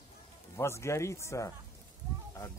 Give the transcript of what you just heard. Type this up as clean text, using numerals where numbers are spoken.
Возгорится.